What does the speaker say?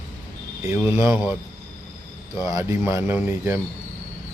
એવું ન હોત તો આદિ માનવની જેમ.